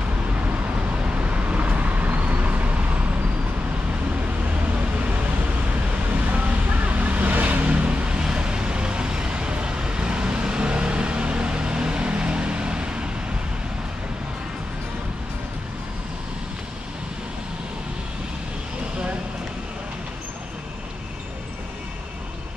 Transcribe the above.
(no speech)